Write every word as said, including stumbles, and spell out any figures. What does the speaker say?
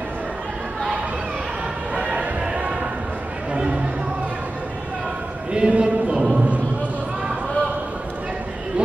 A マット。